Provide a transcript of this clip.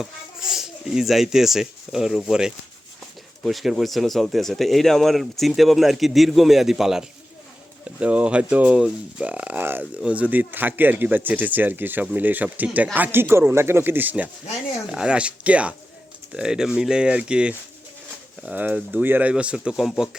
ই যাইতে আছে ওর উপরে, পরিষ্কার পরিচ্ছন্ন চলতে আছে। তো এইটা আমার চিন্তা ভাবনা আর কি দীর্ঘমেয়াদী পালার। তো হয়তো ও যদি থাকে আর কি, বাচ্চা টেচ্ছে আর কি, সব মিলে সব ঠিকঠাক। আর কি করো না কেন কিনিস না আর আস কেয়া। তো এটা মিলে আর কি 2-2.5 বছর তো কমপক্ষে।